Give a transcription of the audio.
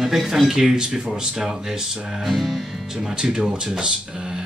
A big thank you just before I start this to my two daughters,